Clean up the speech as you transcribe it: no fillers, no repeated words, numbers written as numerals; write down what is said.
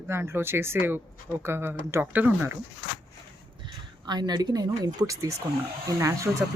దాంట్లో చేసే ఒక డాక్టర్ ఉన్నారు. ఆయన అడిగి నేను ఇన్పుట్స్ తీసుకున్నాను. ఈ న్యాచురల్.